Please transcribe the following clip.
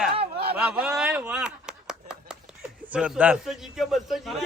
વાહ ભાઈ વાહ. જોરદાર. 200 જીત્યો, 200 જીત્યો.